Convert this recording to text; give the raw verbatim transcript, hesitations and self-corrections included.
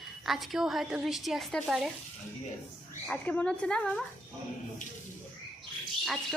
আজকেও হয়তো বৃষ্টি আসতে পারে। আজকে মনে হচ্ছে না মামা, আজকে।